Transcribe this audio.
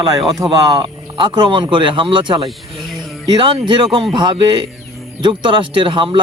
চালায় অথবা আক্রমণ করে হামলা চালায়। ইরান যেরকম ভাবে যুক্তরাষ্ট্রের হামলা।